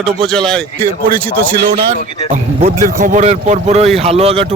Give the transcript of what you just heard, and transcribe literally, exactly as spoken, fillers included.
উপজেলায় পরিচিত ছিল ওনার। বদলির খবরের পরপরই হালুয়াঘাট।